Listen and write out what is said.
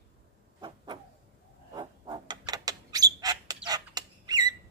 (no speech)